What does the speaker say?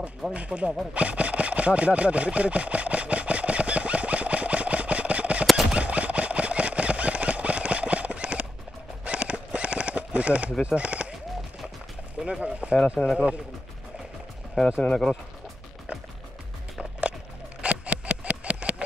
Βάρε κοντά, βάρε. Νάτι, νάτι, νάτι, ρίξε, ρίξε. Σβήσε, σβήσε. Τον έφαγα. Ένας είναι νεκρός. Ένας είναι νεκρός.